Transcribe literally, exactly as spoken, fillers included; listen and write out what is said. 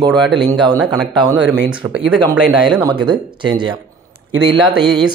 ബോർഡുമായിട്ട് link ആവുന്ന, connect ആവുന്ന ഒരു മെയിൻ സ്ട്രിപ്പ്. ഇത് കംപ്ലൈന്റ് ആയാലും നമുക്കിത് ചേഞ്ച് ചെയ്യാം. ഇതില്ലാത്ത ഈ ഈ.